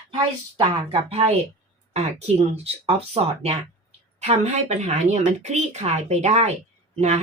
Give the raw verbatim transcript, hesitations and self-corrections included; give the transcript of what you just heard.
ไพ่ Star กับไพ่อ่า King of Swords เนี่ย ทำให้ปัญหาเนี่ยมันคลี่คลายไปได้นะ